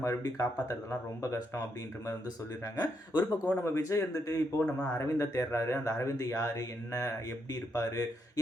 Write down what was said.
மறுபடியும் காப்பாத்துறதெல்லாம் ரொம்ப கஷ்டம் அப்படின்ற மாதிரி வந்து சொல்லிடுறாங்க. ஒரு பக்கம் நம்ம விஜய் இருந்துட்டு இப்போ நம்ம அரவிந்தை தேடுறாரு. அந்த அரவிந்த் யாரு, என்ன, எப்படி இருப்பாரு,